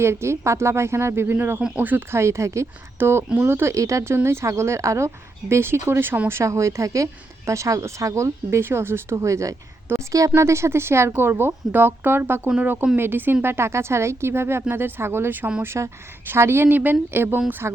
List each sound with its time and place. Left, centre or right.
0.0 s a woman's voice: right
2.1 s speech: right
3.0 s a woman's voice: right
6.4 s speech: right
9.1 s a woman's voice: right